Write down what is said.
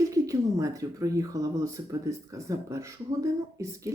Скільки кілометрів проїхала велосипедистка за першу годину і скільки